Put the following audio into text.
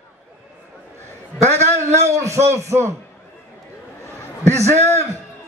Bedel ne olursa olsun bizim.